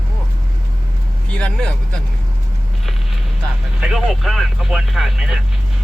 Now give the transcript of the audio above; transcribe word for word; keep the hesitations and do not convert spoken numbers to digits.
โอ้ พีรันเนอร์บุตัน ตามไป ไทเกอร์หกข้างหลังขบวนขาดไหมเนี่ย